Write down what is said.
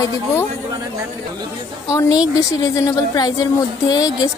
দিব। অনেক বেশি রিজনেবল প্রাইসের মধ্যে গেস্ট।